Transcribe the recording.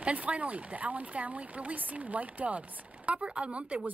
And finally, the Allen family releasing white doves. Robert Almonte was